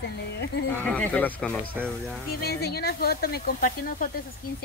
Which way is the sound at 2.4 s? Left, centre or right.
Left.